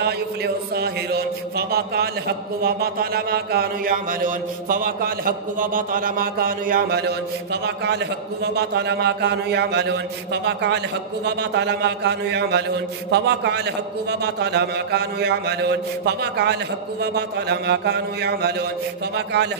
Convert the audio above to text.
يفلح الساحرون۔ فوقع الحق وبطل ما كانوا يعملون۔ فوقع الحق وبطل ما كانوا يعملون۔ فوقع الحق وبطل ما كانوا يعملون۔ فوقع الحق وبطل ما كانوا يعملون۔ فوقع الحق وبطل ما كانوا يعملون۔ فوقع الحق وبطل ما كانوا يعملون۔ فوقع۔